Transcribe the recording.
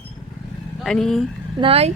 आणि नाही.